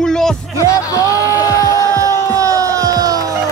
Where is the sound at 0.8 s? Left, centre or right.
Left.